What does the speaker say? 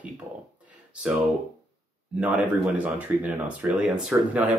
People. So not everyone is on treatment in Australia, and certainly not